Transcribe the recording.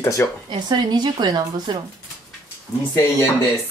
加しよう。え、それ20個で何ぼするん？ 2000円です。